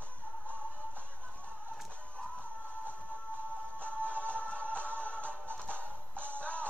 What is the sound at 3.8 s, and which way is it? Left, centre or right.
Music, left.